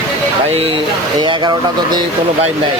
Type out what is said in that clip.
ভাই এই 11টা যদি কোনো ভাই নেয়।